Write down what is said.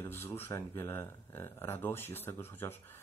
Wzruszeń, wiele radości z tego, że chociaż